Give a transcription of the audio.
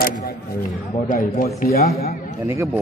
บ่ได้บ่เสีย อันนี้คือโบ